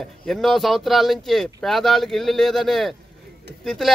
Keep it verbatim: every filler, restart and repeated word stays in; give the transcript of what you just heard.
ఎన్నో సంవత్సరాల నుంచి పేదవాళ్ళకి ఇల్లు లేదనే స్థితిలో.